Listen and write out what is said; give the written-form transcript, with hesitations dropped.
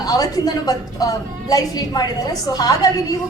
ಅವತ್ತಿಂದನೂ life lead ಮಾಡಿದ್ದಾರೆ. So ಹಾಗಾಗಿ ನೀವು.